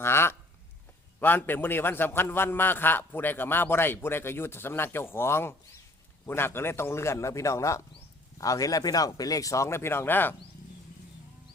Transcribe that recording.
หา วันเป็นมื้อนี้วันสำคัญวันมาฆะผู้ใดก็มาบ่ได้ผู้ใดก็อยู่สำนักเจ้าของ ผู้นักก็เลยต้องเลื่อนนะพี่น้องเนาะ เอาเห็นแล้วพี่น้องเป็นเลข2นะพี่น้องนะ